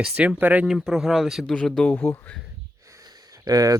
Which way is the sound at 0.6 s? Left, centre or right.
Centre.